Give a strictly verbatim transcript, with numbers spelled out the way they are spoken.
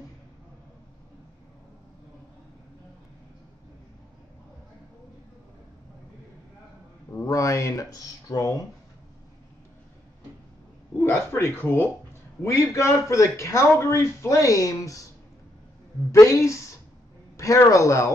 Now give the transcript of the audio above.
Ryan Strome. Ooh, that's pretty cool. We've got for the Calgary Flames, base parallel.